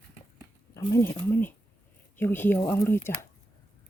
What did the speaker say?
เอาไหมนี่เอาไหมนี่ เหี่ยวเหี่ยวๆเอาเลยจ้ะ